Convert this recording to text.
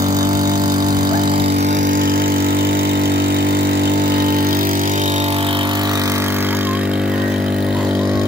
(no speech)